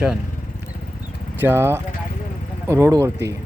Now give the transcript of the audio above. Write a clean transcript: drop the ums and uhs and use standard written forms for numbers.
च्या रोडवरती.